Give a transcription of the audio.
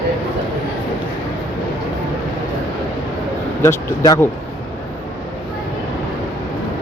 Just দেখো।